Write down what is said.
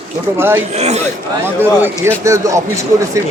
ছোট ভাই, আমাদের ওই ইয়েতে অফিস করেছি।